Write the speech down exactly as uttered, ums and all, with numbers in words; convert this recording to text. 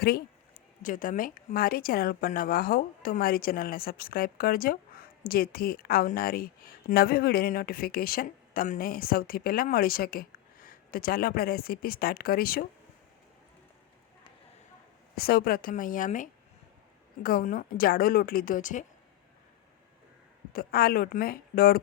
જો તમે મારી ચેનલ ઉપર નવા હોવ તો મારી ચેનલને સબસ્ક્રાઈબ કરજો, જેથી આવનારી નવી વિડીયોની નોટિફિકેશન તમને સૌથી પહેલાં મળી શકે. તો ચાલો આપણે રેસીપી સ્ટાર્ટ કરીશું. સૌપ્રથમ અહીંયા મેં ઘઉંનો જાડો લોટ લીધો છે. તો આ લોટ મેં દોઢ